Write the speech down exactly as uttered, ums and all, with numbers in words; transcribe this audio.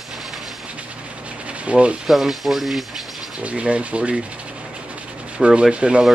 Well, it's seven forty, forty-nine forty for like another.